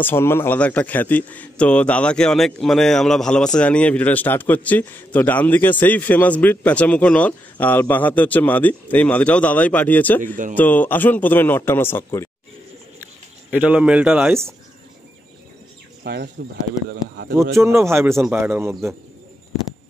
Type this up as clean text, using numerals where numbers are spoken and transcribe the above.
সম্মান, আলাদা একটা খ্যাতি। তো দাদাকে অনেক মানে আমরা ভালোবাসা জানিয়ে ভিডিওটা স্টার্ট করছি। তো ডান দিকে সেই ফেমাস ব্রিড পেঁচামুখো নর, আর বাঁ হাতে হচ্ছে মাদি। এই মাদিটাও দাদাই পাঠিয়েছে। তো আসুন প্রথমে নরটা আমরা শখ করি। এটা হলো মেলটার আইস, প্রচন্ড ভাইব্রেশন পায়রাটার মধ্যে।